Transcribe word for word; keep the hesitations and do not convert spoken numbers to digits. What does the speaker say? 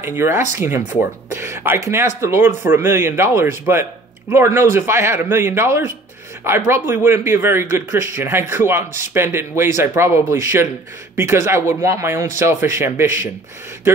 And you're asking him for. I can ask the Lord for a million dollars, but Lord knows if I had a million dollars, I probably wouldn't be a very good Christian. I'd go out and spend it in ways I probably shouldn't because I would want my own selfish ambition. There